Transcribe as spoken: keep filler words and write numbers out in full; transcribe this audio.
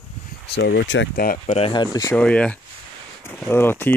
So go check that, but I had to show you a little teaser.